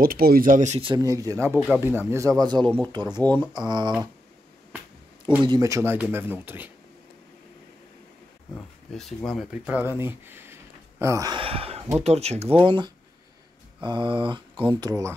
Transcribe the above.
Odpojiť, zavesiť sem niekde na bok, aby nám nezavádzalo, motor von a uvidíme, čo nájdeme vnútri. No, piesik máme pripravený. A motorček von a kontrola.